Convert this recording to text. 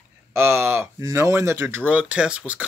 Knowing that the drug test was